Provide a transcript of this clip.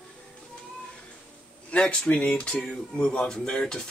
Next, we need to move on from there to